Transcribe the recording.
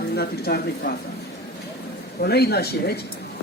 Na tych czarnych pasach. Kolejna sieć.